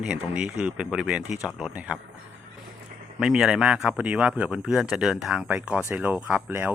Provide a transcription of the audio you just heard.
เห็นตรงนี้คือเป็นบริเวณที่จอดรถนะครับ ไม่มีอะไรมากครับพอดีว่าเผื่อเพื่อนๆจะเดินทางไปกอเซโลครับแล้ว